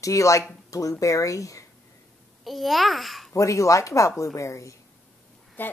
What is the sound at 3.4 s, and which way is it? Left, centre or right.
Speech, left.